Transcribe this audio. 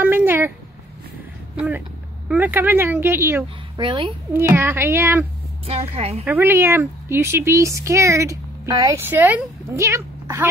Come in there. I'm gonna come in there and get you. Really? Yeah, I am. Okay. I really am. You should be scared. I should? Yep. How